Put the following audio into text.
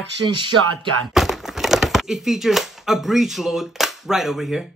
Action shotgun. It features a breech load right over here.